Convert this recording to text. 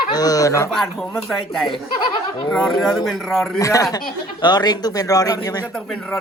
เออเนาะ บ้านผมมันใส่ใจ โอ้ รอเรือต้องเป็นรอเรือ รอริงต้องเป็นรอริงใช่ไหม ก็ต้องเป็นรอ